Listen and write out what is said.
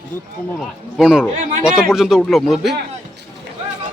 দুধ 15। 15। কত পর্যন্ত উঠলো মুরব্বী?